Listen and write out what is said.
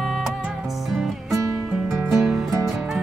Sei.